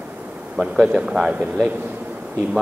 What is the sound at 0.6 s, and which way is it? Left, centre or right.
Speech, centre.